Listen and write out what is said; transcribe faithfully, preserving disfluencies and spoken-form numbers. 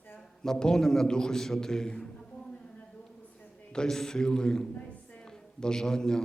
Наповни мене Духу Святий, дай сили, бажання.